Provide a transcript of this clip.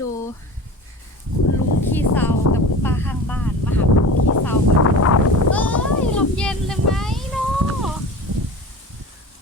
ดู คุณลุงขี้เซากับป้าข้างบ้านมาหาคุณลุงขี้เซาก่อน เอ้ยลมเย็นเลยไหมเนาะ